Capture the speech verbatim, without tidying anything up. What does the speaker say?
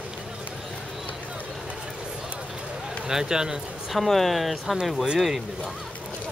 날짜는 삼월 삼일 월요일입니다.